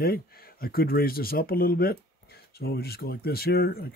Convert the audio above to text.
Okay, I could raise this up a little bit. So we just go like this here.